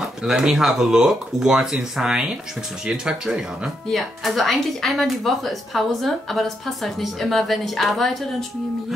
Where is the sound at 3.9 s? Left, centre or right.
Centre.